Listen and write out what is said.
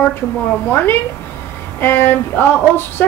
Tomorrow morning. And also.